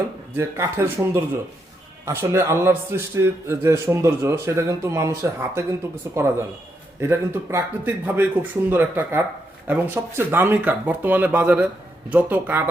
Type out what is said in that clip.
যে কাঠের সৌন্দর্য, আসলে আল্লাহর সৃষ্টির যে সৌন্দর্য সেটা কিন্তু মানুষের হাতে কিন্তু কিছু করা যায় না। এটা কিন্তু প্রাকৃতিকভাবেই খুব সুন্দর একটা কাঠ এবং সবচেয়ে দামি কাঠ। বর্তমানে বাজারে যত কাঠ।